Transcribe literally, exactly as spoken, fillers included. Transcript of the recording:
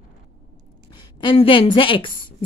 And then the x.